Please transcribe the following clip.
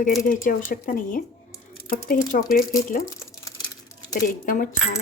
वगैरे घ्यायची आवश्यकता नाही आहे, फक्त हे चॉकलेट घेतलं तरी एकदमच छान.